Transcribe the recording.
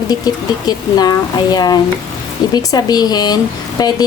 Dikit-dikit na. Ayan. Ibig sabihin, pwede